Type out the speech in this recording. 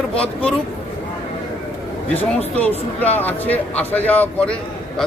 বধ করুক, যে সমস্ত অসুররা আছে আসা যাওয়া করে।